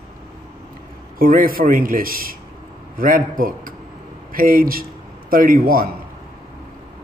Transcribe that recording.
Hooray for English. Red Book, page 31.